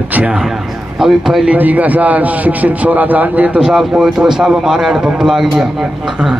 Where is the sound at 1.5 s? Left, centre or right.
Right.